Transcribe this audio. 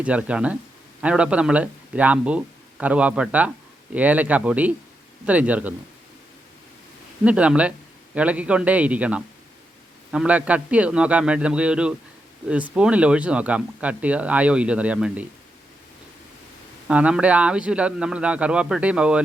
ചേർക്കുകയാണ്. അതിനോടൊപ്പം നമ്മൾ ഗ്രാമ്പു, കറുവാപ്പട്ട, ഏലക്കാപ്പൊടി ഇത്രയും ചേർക്കുന്നു. എന്നിട്ട് നമ്മൾ ഇളക്കിക്കൊണ്ടേ ഇരിക്കണം. നമ്മളെ കട്ടി നോക്കാൻ വേണ്ടി നമുക്ക് ഒരു സ്പൂണിൽ ഒഴിച്ച് നോക്കാം, കട്ടി ആയോ ഇല്ലയോ എന്നറിയാൻ വേണ്ടി. നമ്മുടെ ആവശ്യമില്ലാതെ നമ്മൾ കറുവാപ്പട്ടയും അതുപോലെ.